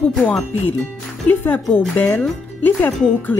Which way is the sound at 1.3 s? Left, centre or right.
Left.